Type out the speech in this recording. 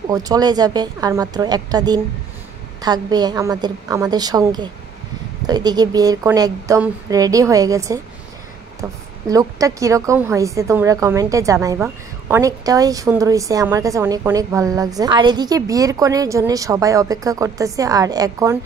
ও চলে যাবে, আর মাত্র একটা দিন থাকবে আমাদের সঙ্গে। তো এদিকে বিয়ের কনে একদম রেডি হয়ে গেছে। তো লুকটা কীরকম হয়েছে তোমরা কমেন্টে জানাইবা। অনেকটাই সুন্দর হয়েছে, আমার কাছে অনেক অনেক ভালো লাগছে। আর এদিকে বিয়ের কনের জন্য সবাই অপেক্ষা করতেছে। আর এখন।